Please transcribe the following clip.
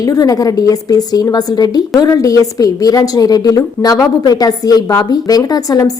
Nellore నగర DSP Srinivasulu Reddy, rural DSP Veeranjaneya రెడ్డిలు, Nawabpet CI Bobby, Venkatachalam.